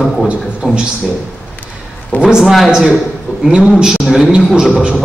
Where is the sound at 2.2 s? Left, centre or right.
Centre.